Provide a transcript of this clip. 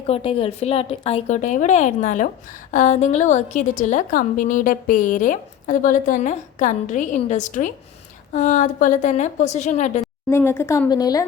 ആയിക്കോട്ടെ, ഗൾഫിലായിക്കോട്ടെ, എവിടെയായിരുന്നാലും നിങ്ങൾ വർക്ക് ചെയ്തിട്ടുള്ള കമ്പനിയുടെ പേര്, അതുപോലെ തന്നെ കൺട്രി, ഇൻഡസ്ട്രി, അതുപോലെ തന്നെ പൊസിഷൻ ഹെഡ്, നിങ്ങൾക്ക് കമ്പനിയിൽ.